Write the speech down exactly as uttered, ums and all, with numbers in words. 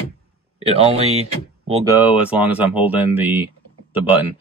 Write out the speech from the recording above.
It only will go as long as I'm holding the, the button.